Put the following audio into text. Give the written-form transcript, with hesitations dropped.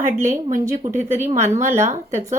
वाढले म्हणजे कुठेतरी मानवाला त्याचं.